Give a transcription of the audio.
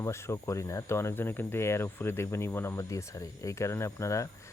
Show করি না। তো অনেকজনে কিন্তু এর উপরে দেখবেন ইমো নাম্বার দিয়ে ছাড়ে। এই কারণে আপনারা